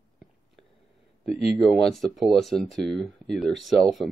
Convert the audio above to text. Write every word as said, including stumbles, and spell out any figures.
The ego wants to pull us into either self-importance.